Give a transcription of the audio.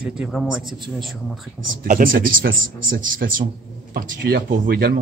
C'était vraiment exceptionnel, je suis vraiment très content. C'est peut-être une satisfaction particulière pour vous également.